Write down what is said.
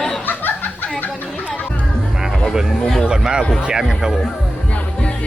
มาครับมาเบิ่งหมูหมูกันมาผูกแขนกันครับผม